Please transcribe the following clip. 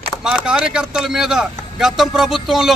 మా కార్యకర్తల మీద గతం ప్రభుత్వంలో.